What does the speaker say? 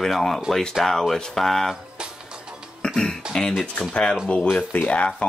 It on at least iOS 5, and it's compatible with the iPhone.